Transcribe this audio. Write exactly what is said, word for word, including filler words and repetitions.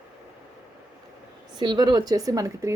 Silver వచ్చేసి మనకి three.